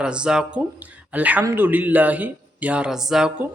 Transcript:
ரஸ்ஸாக்கு, அல்ஹம்துலில்லாஹி யா ரஸ்ஸாக்கு.